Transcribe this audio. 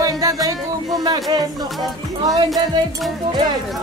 Enda tayi kupu make. Enda tayi kupu make.